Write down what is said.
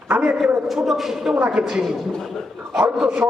আমি একেবারে ছোট থেকে ওনাকে চিনি, হয়তো।